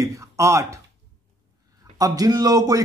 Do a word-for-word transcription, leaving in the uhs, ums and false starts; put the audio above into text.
आठ। अब जिन लोगों को।